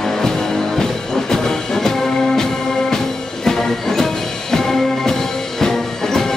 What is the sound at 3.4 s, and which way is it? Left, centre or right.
Music, centre.